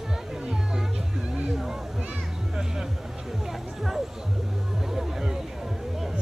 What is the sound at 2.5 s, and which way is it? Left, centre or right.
Music, centre.